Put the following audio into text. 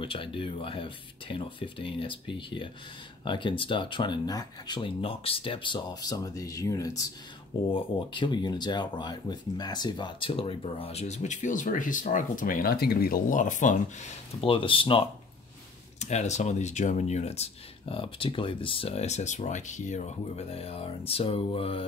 Which I do, I have 10 or 15 SP here. I can start trying to actually knock steps off some of these units or kill units outright with massive artillery barrages, which feels very historical to me. And I think it'll be a lot of fun to blow the snot out of some of these German units, particularly this SS Reich here or whoever they are. And so